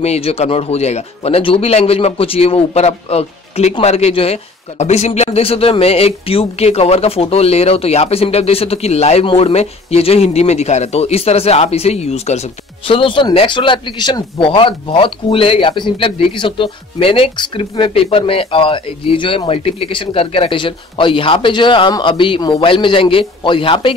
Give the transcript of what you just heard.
में ये जो कन्वर्ट हो जाएगा, वरना जो भी लैंग्वेज में आपको चाहिए वो ऊपर आप क्लिक मार के जो है। अभी सिंपली आप देख सकते हो मैं एक ट्यूब के कवर का फोटो ले रहा हूँ, तो यहाँ पे सिंपली आप देख सकते हो कि लाइव मोड में ये जो हिंदी में दिखा रहा है। तो इस तरह से आप इसे यूज कर सकते हो। सो दोस्तों नेक्स्ट वाला एप्लीकेशन बहुत बहुत कूल है। यहाँ पे सिंपली आप देख ही सकते हो मैंने एक स्क्रिप्ट में पेपर में ये जो है मल्टीप्लिकेशन करके रखे, और यहाँ पे जो है हम अभी मोबाइल में जाएंगे और यहाँ पे।